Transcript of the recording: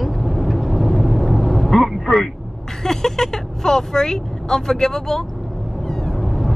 Gluten free. For free? Unforgivable?